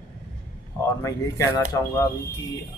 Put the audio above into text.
और मैं ये कहना चाहूँगा अभी कि।